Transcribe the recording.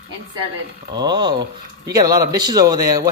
And salad. Oh, you got a lot of dishes over there.